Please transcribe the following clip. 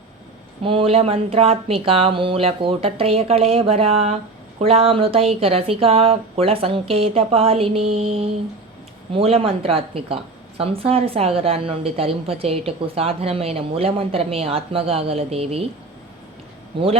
మూలమంత్రాత్మిక మూలకూటత్రయకళేబరా కుళామృతైకరసికా కుళ సంకేతపాలిని. మూలమంత్రాత్మిక సంసార సాగరాన్ని నుండి తరింపచేయుటకు సాధనమైన మూలమంత్రమే ఆత్మగా గల దేవి. మూల.